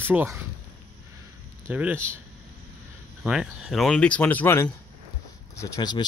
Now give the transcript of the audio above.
Floor. There it is. All right, it only leaks when it's running because the transmission.